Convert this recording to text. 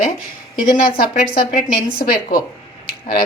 ಇದನ್ನು separate separate ನೆನೆಸ್ಬೇಕು.